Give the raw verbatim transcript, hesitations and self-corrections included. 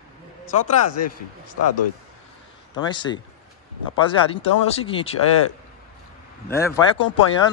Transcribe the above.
Só trazer, filho. Você tá doido. Então é isso aí. Rapaziada, então é o seguinte, é, né, vai acompanhando.